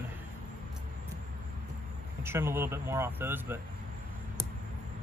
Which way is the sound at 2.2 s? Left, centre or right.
Centre.